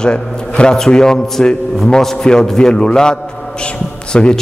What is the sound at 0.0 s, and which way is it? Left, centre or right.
A man's voice, centre.